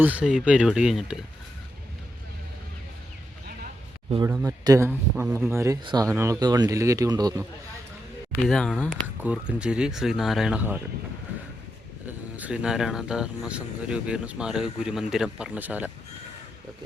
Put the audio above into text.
ദിവസം ഈ പരിപാടി കഴിഞ്ഞിട്ട് ഇവിടെ മറ്റേ അണ്ണന്മാർ സാധനങ്ങളൊക്കെ വണ്ടിയിൽ കയറ്റി കൊണ്ടുപോകുന്നു. ഇതാണ് കൂർക്കഞ്ചേരി ശ്രീനാരായണ ഹാൾ, ശ്രീനാരായണ ധർമ്മ സംഘ രൂപീകരണ സ്മാരക ഗുരുമന്ദിരം പർണശാല. ഓക്കെ.